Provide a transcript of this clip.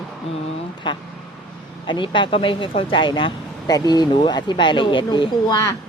อืมค่ะ อันนี้ป้าก็ไม่ค่อยเข้าใจนะ แต่ดีหนูอธิบายละเอียดดี หนูกลัว